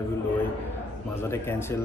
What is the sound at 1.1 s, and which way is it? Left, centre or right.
Speech, centre.